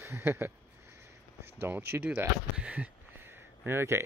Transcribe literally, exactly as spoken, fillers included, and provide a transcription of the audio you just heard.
Don't you do that. Okay.